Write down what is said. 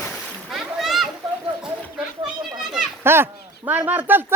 हा, मार मार, चल.